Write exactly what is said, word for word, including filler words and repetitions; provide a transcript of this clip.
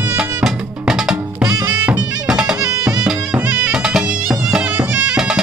(no speech)